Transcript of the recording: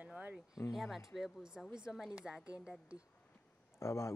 January, naye abantu beebuuza Weasel Manizo agenda ddi?